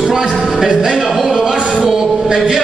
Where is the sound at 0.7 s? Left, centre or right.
Right.